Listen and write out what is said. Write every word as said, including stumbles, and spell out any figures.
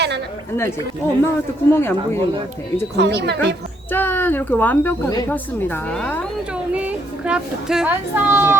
안 나지? 어, 엄마가 또 구멍이 안 보이는 것 같아. 이제 건져볼까? 짠! 이렇게 완벽하게 폈습니다. 쫑종이 크라프트 완성!